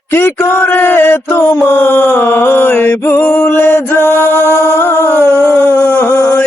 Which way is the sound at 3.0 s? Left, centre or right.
Left.